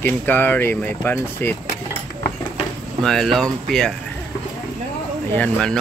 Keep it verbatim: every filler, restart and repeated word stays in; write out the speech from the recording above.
Chicken curry, may pansit, may lumpia. Ayan, manok.